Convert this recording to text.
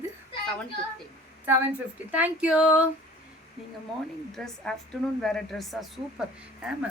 750. 750. Thank you. நீங்கள் morning dress, afternoon வேறு ட்ரெஸ்ஸாக? சூப்பர். ஆமாம்.